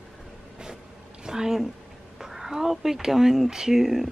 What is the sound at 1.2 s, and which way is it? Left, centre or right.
A woman's voice, centre.